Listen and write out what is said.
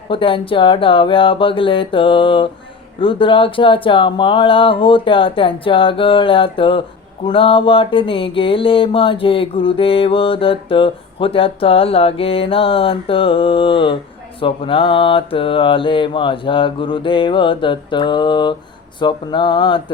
हो त्यांच्या डाव्या बगलेत, रुद्राक्षाच्या माळा होत्या त्यांच्या गळ्यात. कुणा वाटेने गेले माझे गुरुदेव दत्त, हो त्याचा लागेना अंत. स्वप्नात आले माझ्या गुरुदेव दत्त, स्वप्नात.